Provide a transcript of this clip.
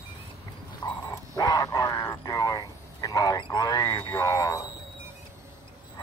What are you doing in my graveyard?